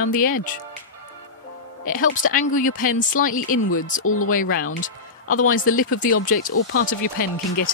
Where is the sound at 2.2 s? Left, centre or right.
Centre.